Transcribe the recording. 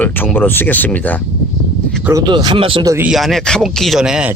정보를 쓰겠습니다. 그리고 또 한 말씀 더, 이 안에 카본 끼기 전에.